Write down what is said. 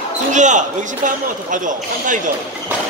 승준아, 여기 심판 한 번만 더 봐줘. 3, 4, 2전.